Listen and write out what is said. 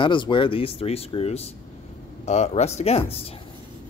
That is where these three screws rest against.